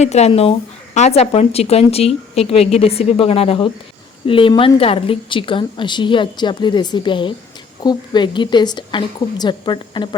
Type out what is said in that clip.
मित्रांनो, आज आपण चिकनची एक वेगळी रेसिपी बघणार आहोत. Lemon garlic chicken अशी ही आजची आपली रेसिपी आहे. खूप वेगळी टेस्ट आणि खूप झटपट आणि